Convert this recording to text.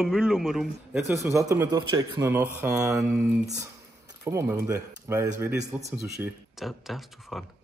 Müll umherum. Jetzt müssen wir das Auto mal durchchecken und nachher fahren wir mal eine Runde, weil das Wetter ist trotzdem so schön. Da darfst du fahren.